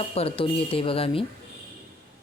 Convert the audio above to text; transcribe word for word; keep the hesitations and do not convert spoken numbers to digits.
परतून घेते बघा मी.